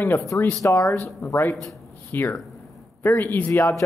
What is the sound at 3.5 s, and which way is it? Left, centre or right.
Speech, left.